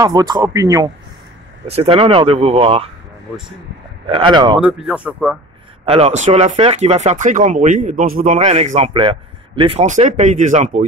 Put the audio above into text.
Votre opinion. C'est un honneur de vous voir. Moi aussi. Alors, Mon opinion sur quoi? Alors, sur l'affaire qui va faire très grand bruit, dont je vous donnerai un exemplaire. Les Français payent des impôts.